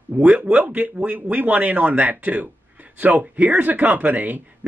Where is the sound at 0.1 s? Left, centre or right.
Right.